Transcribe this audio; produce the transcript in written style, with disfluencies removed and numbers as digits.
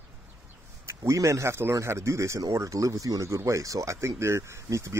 We men have to learn how to do this in order to live with you in a good way. So I think there needs to be